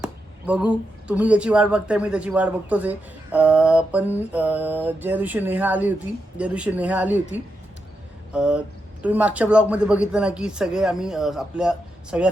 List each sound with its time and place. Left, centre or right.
0.0 s speech: centre
8.3 s speech: centre